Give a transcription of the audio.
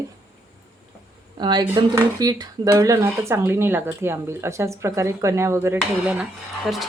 एकदम तुम्ही पीठ दळलं ना तर चांगली नाही लागत ही आंबील. अशाच प्रकारे कण्या वगैरे ठेवल्या ना तर.